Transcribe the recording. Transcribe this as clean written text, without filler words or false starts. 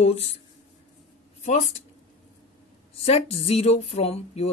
First, set 0 from your